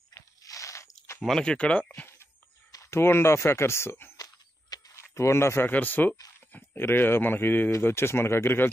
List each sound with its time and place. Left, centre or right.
0.1 s crunch: left
1.2 s speech: centre
2.7 s speech: left
4.2 s a sound: left
5.0 s speech: left
5.7 s speech: left